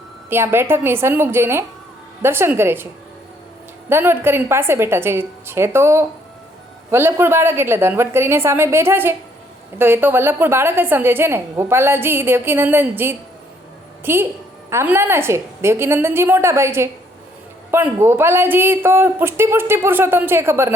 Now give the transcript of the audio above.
ત્યાં બેઠકની સન્મુખ જઈને દર્શન કરે છે. દંડવત કરીને પાસે બેઠા છે. છે તો વલ્લભકુળ બાળક, એટલે દંડવત કરીને સામે બેઠા છે, તો એ તો વલ્લભકુળ બાળક જ સમજે છે ને. ગોપાલલાલજી દેવકીનંદનજીથી આમ નાના છે, દેવકીનંદનજી મોટા ભાઈ છે, પણ ગોપાલાજી તો પુષ્ટિ પુષ્ટિ પુરુષોત્તમ છે એ ખબર.